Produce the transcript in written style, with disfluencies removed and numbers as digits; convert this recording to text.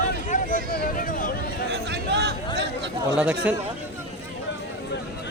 বলটা দেখছেন।